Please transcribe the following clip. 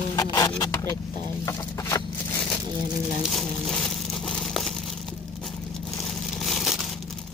Walang break time. Ayan ang lunch namin.